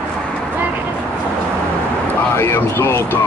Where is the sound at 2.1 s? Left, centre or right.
Left.